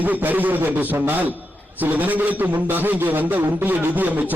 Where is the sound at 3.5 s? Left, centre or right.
Right.